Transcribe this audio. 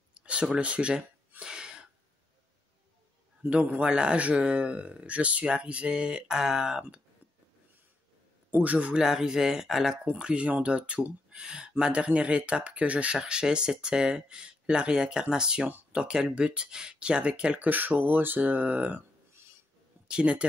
sur le sujet. Donc voilà, je suis arrivée à où je voulais arriver, à la conclusion de tout. Ma dernière étape que je cherchais, c'était la réincarnation. Dans quel but? Qu'il y avait quelque chose qui n'était